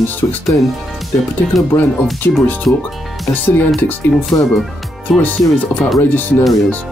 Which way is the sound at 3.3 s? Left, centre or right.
Left.